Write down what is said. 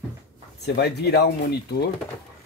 Você vai virar o monitor.